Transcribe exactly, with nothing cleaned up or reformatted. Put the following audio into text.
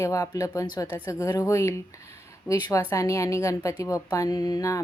तेव्हा आपलं पण स्वतःचं घर होईल विश्वासाने आणि गणपती बाप्पांना.